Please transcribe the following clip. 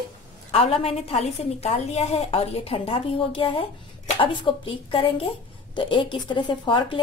आंवला मैंने थाली से निकाल लिया है और ये ठंडा भी हो गया है। तो अब इसको प्रीक करेंगे। तो एक इस तरह से फॉर्क।